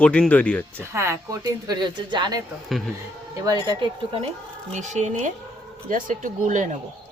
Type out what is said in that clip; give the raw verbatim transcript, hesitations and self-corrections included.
কঠিন তৈরি হচ্ছে। হ্যাঁ, কঠিন তৈরি হচ্ছে, জানে তো। এবার এটাকে একটুখানি মিশিয়ে নিয়ে জাস্ট একটু গুলে নেব।